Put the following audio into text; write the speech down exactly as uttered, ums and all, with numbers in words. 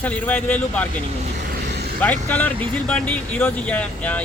ఇరవై ఐదు వేలు బార్గెనింగ్ ఉంది. White colour diesel బండి ఈరోజు.